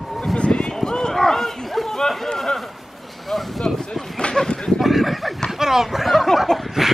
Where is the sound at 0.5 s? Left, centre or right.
Left.